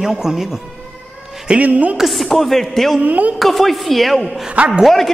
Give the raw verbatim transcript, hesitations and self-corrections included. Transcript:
Comigo. Ele nunca se converteu, nunca foi fiel. Agora que